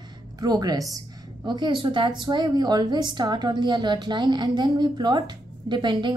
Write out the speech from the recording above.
progress. Okay, so that's why we always start on the alert line and then we plot depending